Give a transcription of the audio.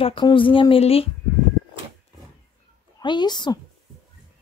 A cãozinha Meli. Olha isso.